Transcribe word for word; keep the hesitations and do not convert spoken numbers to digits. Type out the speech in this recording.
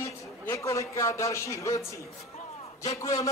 Několika dalších věcí. Děkujeme.